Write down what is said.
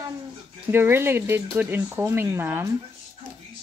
You really did good in combing, ma'am.